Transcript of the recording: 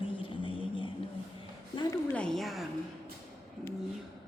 รีดอะไรเยอะแยะเลย น่าดูหลายอย่าง นี้